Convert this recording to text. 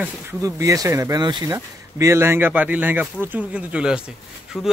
শুধু বিয়ের শাড়ি না, বেনারসি না, বিয়ের লেহেঙ্গা, পার্টির লেহেঙ্গা প্রচুর কিন্তু চলে আসছে। শুধু।